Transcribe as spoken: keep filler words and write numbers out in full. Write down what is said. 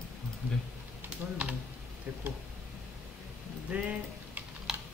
네. 이거는 뭐 됐고. 근데.